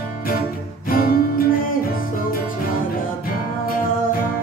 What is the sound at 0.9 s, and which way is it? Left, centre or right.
Music, left.